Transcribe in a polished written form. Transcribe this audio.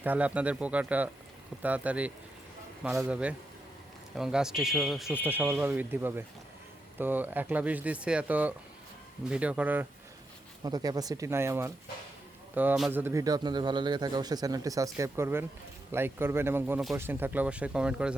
তাহলে আপনাদের পোকাটা খুব তাড়াতাড়ি মারা যাবে এবং গাছটি সুস্থ সবলভাবে বৃদ্ধি পাবে। তো একলা বিষ দিচ্ছি, এত ভিডিও করার মতো ক্যাপাসিটি নাই আমার। তো আমার যদি ভিডিও আপনাদের ভালো লেগে থাকে অবশ্যই চ্যানেলটি সাবস্ক্রাইব করবেন, লাইক করবেন এবং কোনো কোশ্চেন থাকলে অবশ্যই কমেন্ট করে।